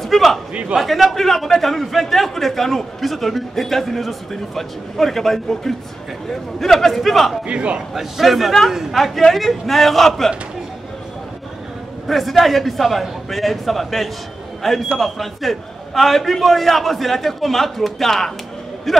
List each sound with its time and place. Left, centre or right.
0.0 s a sound: centre
0.7 s a man's voice: centre
7.4 s a man's voice: right
7.9 s a man's voice: centre
12.1 s a man's voice: centre